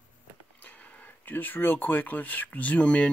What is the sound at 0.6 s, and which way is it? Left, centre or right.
Speech, left.